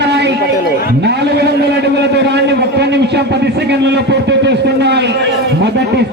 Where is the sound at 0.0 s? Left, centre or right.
Right.